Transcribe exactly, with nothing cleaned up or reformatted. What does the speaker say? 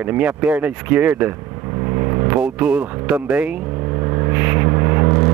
Minha perna esquerda voltou também.